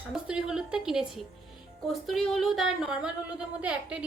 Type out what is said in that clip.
আমি কস্তুরি হলুদটা কিনেছি। কস্তুরি হলুদ আর নর্মাল হলুদের মধ্যে একটাই।